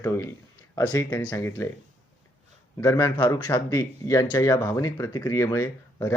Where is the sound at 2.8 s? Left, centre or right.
Centre.